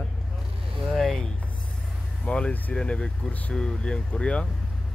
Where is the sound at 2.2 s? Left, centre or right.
Left.